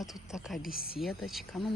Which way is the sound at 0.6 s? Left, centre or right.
Left.